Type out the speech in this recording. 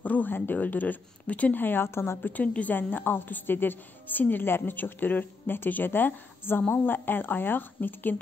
Ruhən də öldürür. Bütün həyatını, bütün düzənini alt-üst edir, sinirlərini çökdürür. Nəticədə zamanla əl-ayaq, nitqin.